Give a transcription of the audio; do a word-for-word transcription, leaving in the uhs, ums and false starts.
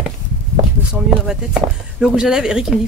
Je me sens mieux dans ma tête. Le rouge à lèvres, Eric il me dit.